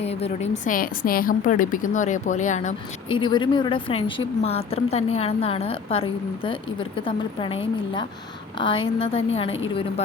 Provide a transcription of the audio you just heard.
ഇവരുടെയും സ്നേഹം പ്രകടിപ്പിക്കുന്ന ഒരേപോലെയാണ്. ഇരുവരും ഇവരുടെ ഫ്രണ്ട്ഷിപ്പ് മാത്രം തന്നെയാണെന്നാണ് പറയുന്നത്. ഇവർക്ക് തമ്മിൽ പ്രണയമില്ല എന്ന് തന്നെയാണ് ഇരുവരും.